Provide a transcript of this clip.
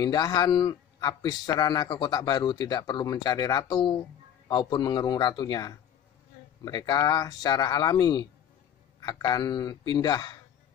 Pemindahan Apis cerana ke kotak baru tidak perlu mencari ratu maupun mengerung ratunya. Mereka secara alami akan pindah.